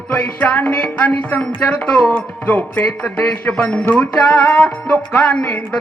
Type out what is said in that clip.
त्वैशाने आणि संचरतो, झोपेत देशबंधूच्या दुःखाने.